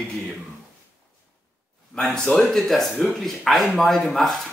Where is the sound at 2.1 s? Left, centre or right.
Centre.